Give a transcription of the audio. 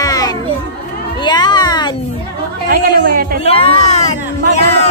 Yan. Ay, kaliwete. Yan. Yan.